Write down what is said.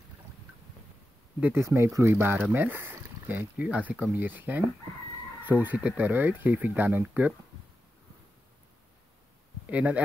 Dit is mijn vloeibare mest. Kijkt u, als ik hem hier schenk. Zo ziet het eruit. Geef ik dan een cup. In een